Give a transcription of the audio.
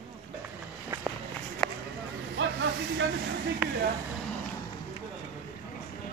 Bak gazeteci gelmiş şunu çekiyor ya.